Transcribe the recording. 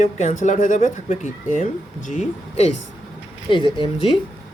Cancel out হয়ে যাবে, থাকবে কি MGH। এই যে MG।